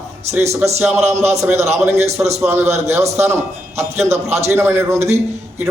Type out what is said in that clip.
శ్రీ శుకశ్యామలాంబా సమేత రామలింగేశ్వర స్వామి వారి దేవస్థానం అత్యంత ప్రాచీనమైనటువంటిది.